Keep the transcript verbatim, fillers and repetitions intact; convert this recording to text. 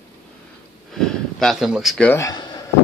Bathroom looks good.